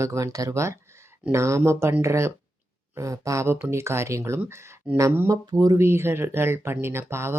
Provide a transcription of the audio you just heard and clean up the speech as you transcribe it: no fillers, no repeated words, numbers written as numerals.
பகவான் தருவார். நாம் பண்ணுற பாவ புண்ணிய காரியங்களும் நம்ம பூர்வீகர்கள் பண்ணின பாவ.